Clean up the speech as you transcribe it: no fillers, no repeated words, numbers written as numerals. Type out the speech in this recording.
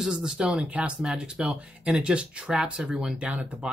the stone and casts the magic spell, and it just traps everyone down at the bottom.